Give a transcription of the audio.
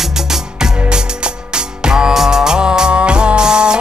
Ah.